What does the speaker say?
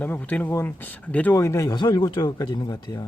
그다음에 붙어 있는 건 4조각인데 6, 7조각까지 있는 것 같아요.